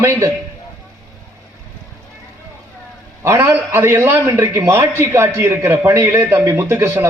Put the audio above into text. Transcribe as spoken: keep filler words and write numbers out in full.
அமைந்தது. ஆனால் அதையெல்லாம் இன்றைக்கு மாற்றி காட்டி இருக்கிற பணியிலே தம்பி முத்துகிருஷ்ணன்.